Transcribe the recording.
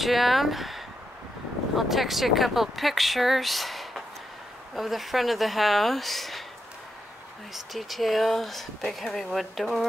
Jim. I'll text you a couple pictures of the front of the house. Nice details, big heavy wood door.